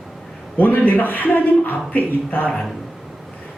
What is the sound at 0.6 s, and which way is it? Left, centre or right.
A man's voice, left.